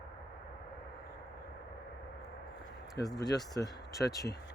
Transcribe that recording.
Jest 23.